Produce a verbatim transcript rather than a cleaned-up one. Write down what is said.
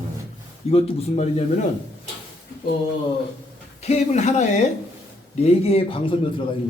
이것도 무슨 말이냐면은 어, 케이블 하나에 네 개의 광섬유가 들어가 있는.